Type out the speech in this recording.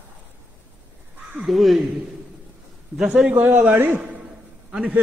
2। जसरी गयो अगाडि अनि फेरि।